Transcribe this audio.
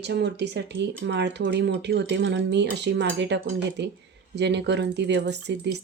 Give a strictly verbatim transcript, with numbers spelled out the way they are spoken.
मूर्तीसाठी माळ थोडी मोठी होते, म्हणून मी अशी मागे टाकून घेते, जेणेकरून ती व्यवस्थित दिसते.